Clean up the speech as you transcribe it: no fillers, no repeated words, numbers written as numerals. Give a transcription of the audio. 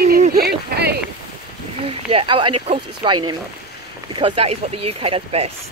UK. Yeah, oh, and of course it's raining because that is what the UK does best.